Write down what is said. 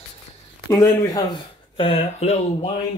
And then we have a little wine.